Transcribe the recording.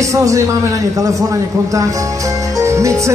Samozřejmě máme na ně telefon, na ně kontakt. My.